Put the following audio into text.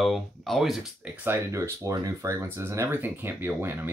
Always excited to explore new fragrances, and everything can't be a win.